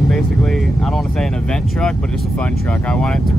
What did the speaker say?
Basically, I don't want to say an event truck, but just a fun truck. I want it to